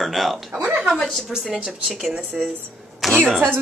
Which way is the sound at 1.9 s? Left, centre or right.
Centre.